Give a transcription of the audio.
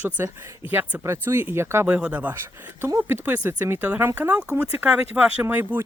Що це, як це працює і яка вигода ваша. Тому підписуйтесь на мій телеграм-канал, кому цікавить ваше майбутнє.